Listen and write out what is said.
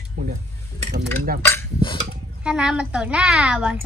มึงเนี่ย ดำดำ ถ้าน้ำมันตกหน้าวัน